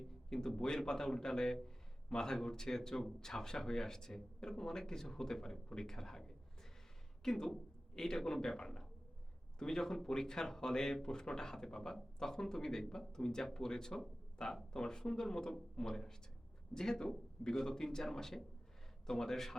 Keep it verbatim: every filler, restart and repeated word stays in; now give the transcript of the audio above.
কিন্তু বইয়ের পাতা উল্টালে মাথা ঘুরছে, চোখ ঝাপসা হয়ে আসছে, এরকম অনেক কিছু হতে পারে পরীক্ষার আগে। কিন্তু এইটা কোনো ব্যাপার না। তুমি যখন পরীক্ষার হলে প্রশ্নটা হাতে পাবা, তখন তুমি দেখবা তুমি যা পড়েছো তা তোমার সুন্দর মতো মনে আসছে। যেহেতু বিগত তিন চার মাসে তোমাদের।